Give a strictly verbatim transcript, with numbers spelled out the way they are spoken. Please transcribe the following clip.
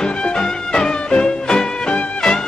(no speech)